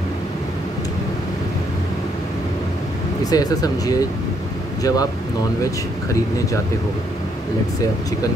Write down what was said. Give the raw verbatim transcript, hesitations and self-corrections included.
इसे ऐसे समझिए, जब आप नॉनवेज ख़रीदने जाते हो, लेट से आप चिकन।